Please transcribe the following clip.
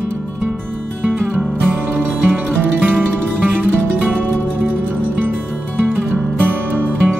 (no speech)